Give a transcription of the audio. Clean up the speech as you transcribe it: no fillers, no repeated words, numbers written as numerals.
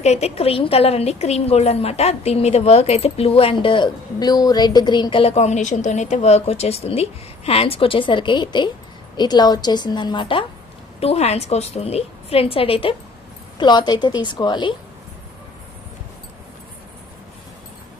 అయితే cream colour అండి, cream gold అనమాట. దీని మీద వర్క్ అయితే blue and blue red green colour కాంబినేషన్తో అయితే వర్క్ వచ్చేస్తుంది. హ్యాండ్స్కి వచ్చేసరికి అయితే ఇట్లా వచ్చేసింది అనమాట. 2 హ్యాండ్స్కి వస్తుంది. ఫ్రంట్ సైడ్ అయితే క్లాత్ అయితే తీసుకోవాలి.